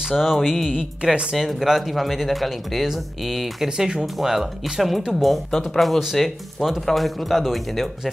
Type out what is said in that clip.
E ir crescendo gradativamente dentro daquela empresa e crescer junto com ela. Isso é muito bom, tanto para você quanto para o recrutador, entendeu? Você